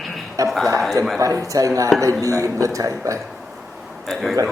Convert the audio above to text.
Apply กันไปใช้งานได้ดีมันก็ใช้ไป แต่โดย